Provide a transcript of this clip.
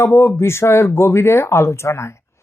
বিষয়ের গভীরে আলোচনায়।